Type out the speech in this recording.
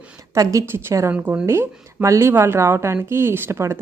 తగ్గించి ఇచ్చారనుకోండి, మళ్ళీ వాళ్ళు రావటానికి ఇష్టపడతారు.